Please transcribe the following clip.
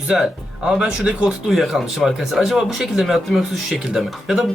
Güzel. Ama ben şuradaki koltukta uyuyakalmışım arkadaşlar. Acaba bu şekilde mi yattım yoksa şu şekilde mi? Ya da